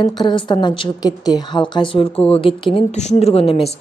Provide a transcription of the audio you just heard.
Кыргызстандан чыгып кетти. Ал кайсы өлкөгө кеткенин түшүндүргөн эмес.